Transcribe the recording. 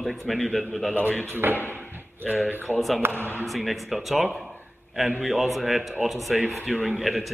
Context menu that would allow you to call someone using Nextcloud Talk. And we also had autosave during editing.